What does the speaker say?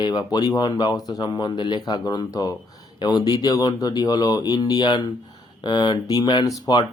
বা পরিবহন ব্যবস্থা সম্বন্ধে লেখা গ্রন্থ। এবং দ্বিতীয় গ্রন্থটি হলো Indian demands for.